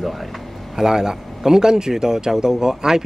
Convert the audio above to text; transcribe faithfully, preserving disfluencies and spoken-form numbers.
度係。係啦係啦，咁跟住到就到個 I P。